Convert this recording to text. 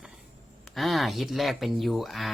ฮิตแรกเป็น UR